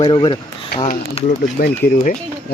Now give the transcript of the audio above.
બરોબર, આ બ્લુટૂથ બંધ કર્યું છે.